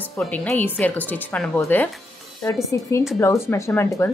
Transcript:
போட்டிங்கன்னா ஈஸியாக இருக்கும் ஸ்டிச் பண்ணும்போது. 36 இன்ச் ப்ளவுஸ் மெஷர்மெண்ட்டுக்கு வந்து.